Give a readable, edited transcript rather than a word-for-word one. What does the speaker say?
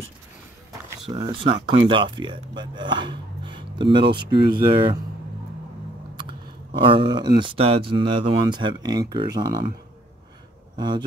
So it's not cleaned off yet, but the middle screws there are in the studs, and the other ones have anchors on them.